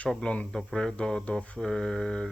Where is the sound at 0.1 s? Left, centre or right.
Centre.